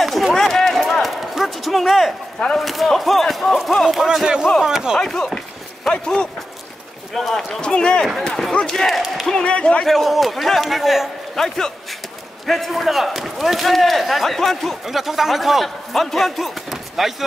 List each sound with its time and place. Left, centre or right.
0.0 s run: centre
2.6 s speech: centre
4.9 s speech: centre
7.2 s speech: centre
7.6 s speech: centre
9.3 s speech: left
9.8 s speech: centre
11.3 s speech: centre